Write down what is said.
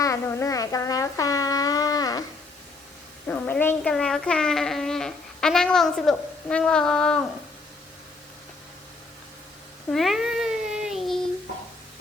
หนูเหนื่อยกันแล้วค่ะ หนูไม่เล่นกันแล้วค่ะ อ่ะนั่งลงสิลูก นั่งลง ว้าย